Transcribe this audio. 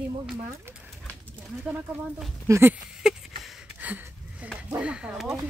Más. Ya me están acabando. Bueno, acabó.